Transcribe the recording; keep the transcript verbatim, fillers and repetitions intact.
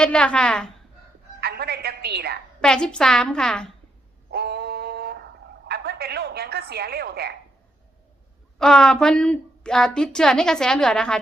แล้วค่ะ อันเพิ่นได้จักปีล่ะ แปดสิบสามค่ะ โอ้อันเพิ่นเป็นโรคหยังก็เสียเร็วแท้ เอ่อเพิ่นอ่าติดเชื้อในกระแสเลือดอะค่ะ